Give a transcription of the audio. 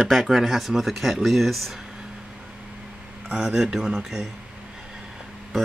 The background, I have some other Cattleyas. They're doing okay. But